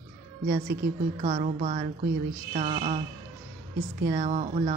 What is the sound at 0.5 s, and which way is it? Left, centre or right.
Speech, right.